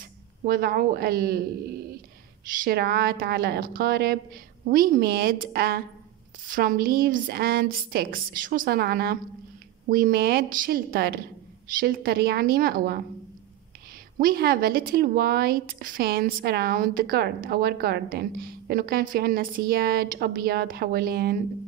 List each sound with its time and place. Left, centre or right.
0.5 s a woman's voice: right
2.6 s a woman's voice: right
14.2 s a woman's voice: right